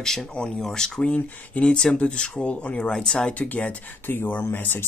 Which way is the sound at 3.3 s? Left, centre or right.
Left.